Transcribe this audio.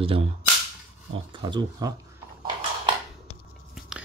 是这样吗？哦，卡住，好。